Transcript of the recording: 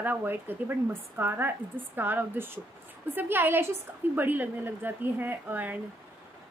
Avoid करती है, but mascara is the star of the show. उससे आपकी आई लैशेस काफ़ी बड़ी लगने लग जाती है एंड।